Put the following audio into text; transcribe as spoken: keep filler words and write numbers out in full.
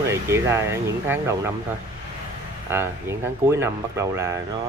Này chỉ ra những tháng đầu năm thôi, à, những tháng cuối năm bắt đầu là nó.